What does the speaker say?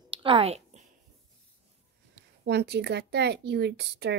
Alright. Once you got that, you would start.